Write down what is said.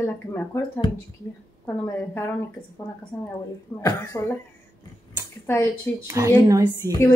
De la que me acuerdo estaba bien chiquilla. Cuando me dejaron y que se fueron a casa de mi abuelita y me dejaron sola. Que estaba yo chichilla. Ay, no es cierto.